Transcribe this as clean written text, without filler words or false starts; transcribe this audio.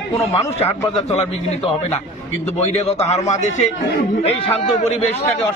কোনো মানুষ হাট বাজার চলার বিঘ্নিত হবে না। কিন্তু বহিরাগত হারমাদ এসে এই শান্ত পরিবেশটাকে।